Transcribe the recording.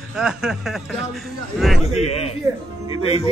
Easy है, ये तो इजी।